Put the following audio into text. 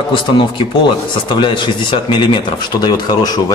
Установки полок составляет 60 мм, что дает хорошую